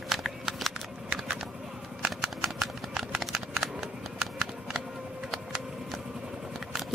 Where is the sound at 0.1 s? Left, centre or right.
Centre.